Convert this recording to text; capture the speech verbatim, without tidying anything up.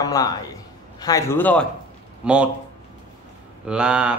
Lại hai thứ thôi. Một là.